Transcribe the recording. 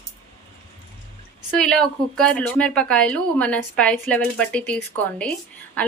So ఇలా కుక్కర్లో మిరపకాయలు మన స్పైస్ లెవెల్ బట్టి తీసుకోండి.